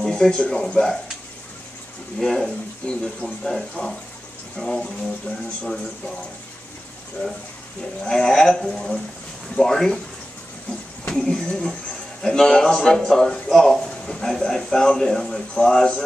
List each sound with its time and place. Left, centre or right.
0.0 s a man's voice: centre
2.1 s a man's voice: centre
2.9 s a man's voice: centre
8.0 s a man's voice: centre
11.1 s a man's voice: centre